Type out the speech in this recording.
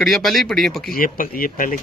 कड़ियाँ पहले ही पड़ी हैं पक्की? ये पहले।